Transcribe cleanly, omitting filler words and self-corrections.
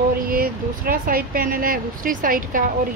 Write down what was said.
और ये दूसरा साइड पैनल है दूसरी साइड का। और।